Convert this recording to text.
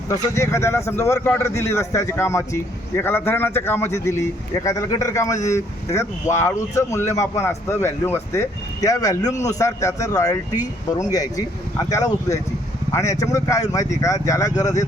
तसंच एखाद्याला समजा वर्क ऑर्डर दिली रस्त्याच्या कामाची, एकाला धरणाच्या कामाची दिली, एखाद्याला गटर कामाची दिली, त्याच्यात वाळूचं मूल्यमापन असतं, व्हॅल्यूम असते, त्या व्हॅल्यूमनुसार त्याचं रॉयल्टी भरून घ्यायची आणि त्याला उचलू द्यायची. आणि याच्यामुळे काय होईल माहिती आहे का, ज्याला गरज आहे.